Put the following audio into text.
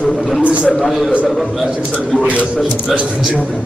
అన్ని సర్జరీ చేస్తారు, plastic surgery కూడా చేస్తారు. బెస్ట్.